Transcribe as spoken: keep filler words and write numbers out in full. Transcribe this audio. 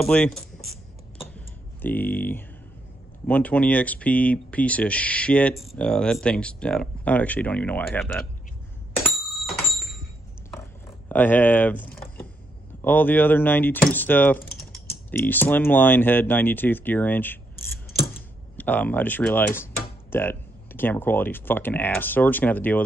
The one twenty X P piece of shit. Uh, that thing's, I, don't, I actually don't even know why I have that. I have all the other ninety-two stuff. The slimline head ninety-two gear inch. Um, I just realized that the camera quality is fucking ass, so we're just gonna have to deal with it.